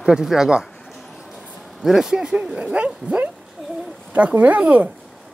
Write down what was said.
Que eu te pego, ó. Vira assim, assim. Vem, vem. Tá comendo?